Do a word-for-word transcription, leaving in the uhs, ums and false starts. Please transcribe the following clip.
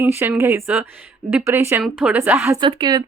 Tension घ्यायचं, depression, थोडंसं हसत खेळत.